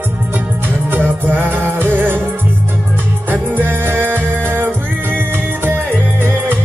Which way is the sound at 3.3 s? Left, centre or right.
Right.